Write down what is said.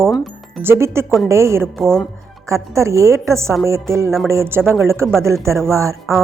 ஜெபித்து கொண்டே இருப்போம். கர்த்தர் ஏற்ற சமயத்தில் நம்முடைய ஜெபங்களுக்கு பதில் தருவார்.